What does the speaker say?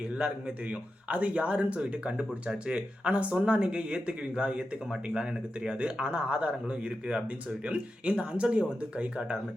எல்லாருக்குமே தெரியும். அது யாருன்னு சொல்லிட்டு கண்டுபிடிச்சாச்சு. ஆனா சொன்னா நீங்க ஏத்துக்குவீங்களா? ஏத்துக்க மாட்டீங்களான்னு எனக்கு தெரியாது. ஆனா ஆதாரங்களும் இருக்கு அப்படின்னு சொல்லிட்டு இந்த அஞ்சலிய வந்து கை காட்ட ஆரம்பிச்சாங்க.